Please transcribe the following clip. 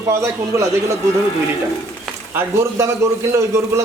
পাওয়া যায় কোনগুলো, যেগুলো দুধ হবে 2 লিটার। আর গরুর দামে গরু কিনলে ওই গরুগুলো।